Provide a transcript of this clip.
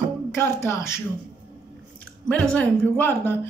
cartaceo. Per esempio, guarda.